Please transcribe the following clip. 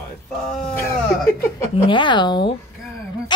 Fuck. No. God, my